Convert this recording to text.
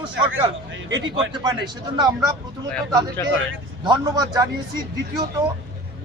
সরকার এটি করতে পারে নাই, সেজন্য আমরা প্রথমত তাদেরকে ধন্যবাদ জানিয়েছি। দ্বিতীয়ত,